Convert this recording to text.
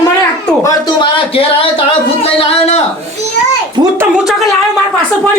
મને લાગતો. પણ તું મારા ઘેર આવ્યો, તારા ભૂત લઈને આવ્યો ને. ભૂત તો હું ચોક લાવ્યો, મારા પાસે પડી.